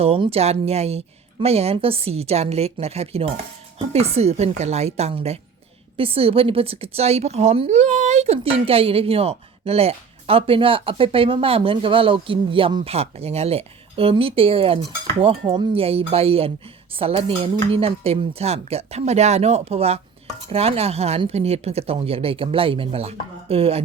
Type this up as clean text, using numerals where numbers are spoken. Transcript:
2 จานใหญ่ ไม่อย่างนั้นก็ 4 จานเล็กนะคะพี่น้อง เฮาไปซื้อเพิ่นก็หลายตังค์เด้ ไปซื้อเพิ่นนี่เพิ่นสิกระจายผักหอมหลายกว่าตีนไก่อีกเด้พี่น้อง นั่นแหละ เอาเป็นว่าเอาไปๆมาๆ เหมือนกับว่าเรากินยำผักอย่างนั้นแหละ มีแต่อันหัวหอมใหญ่ ใบอันสะระแหน่นู่นนี่นั่นเต็มชาม ก็ธรรมดาเนาะ เพราะว่าร้านอาหารเพิ่นเฮ็ดเพิ่นก็ต้องอยากได้กำไรแม่นบ่ล่ะ อัน